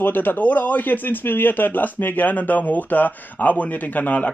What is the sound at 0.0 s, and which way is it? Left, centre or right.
Speech, left.